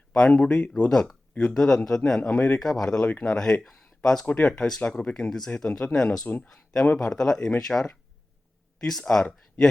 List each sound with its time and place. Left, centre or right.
0.1 s speech: centre
0.9 s speech: centre
1.3 s speech: left
1.5 s speech: centre
3.0 s speech: left
3.2 s speech: centre
6.2 s speech: left
6.8 s speech: centre